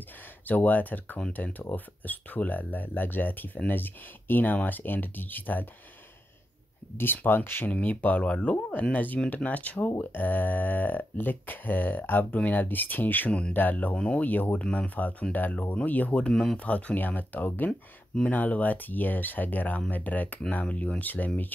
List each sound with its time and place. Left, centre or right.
0.5 s speech: left
7.0 s speech: left
7.7 s speech: left
8.9 s speech: left
13.9 s speech: left
14.2 s speech: left
16.2 s speech: centre; by 21.3 s left